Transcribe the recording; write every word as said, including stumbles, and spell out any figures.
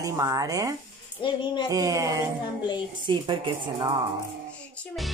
Limare. E vi metto E... di nuovo in Blake. Sì, perché sennò. Ci metto.